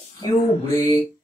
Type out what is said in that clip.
Q गुणे।